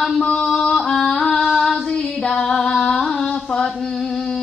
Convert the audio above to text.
Mô A Di Đà Phật.